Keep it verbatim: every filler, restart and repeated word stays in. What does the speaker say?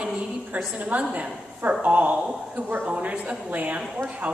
A needy person among them, for all who were owners of land or houses.